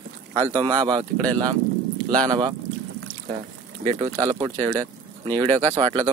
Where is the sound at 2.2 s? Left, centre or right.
Centre.